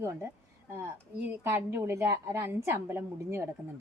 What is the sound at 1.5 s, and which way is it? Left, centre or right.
Speech, right.